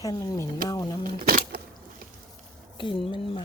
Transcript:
ใช่มันเหม็นเน่านะ มัน กลิ่นมันหมัก